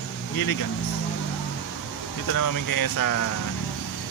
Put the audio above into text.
Gilligan's. Dito na namin kaya sa